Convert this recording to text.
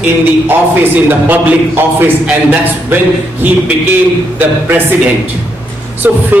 In the office, in the public office, and that's when he became the president. So.